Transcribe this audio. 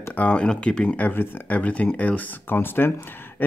Keeping everything else constant.